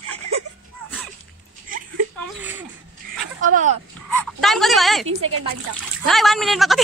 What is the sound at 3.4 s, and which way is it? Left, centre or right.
Speech, right.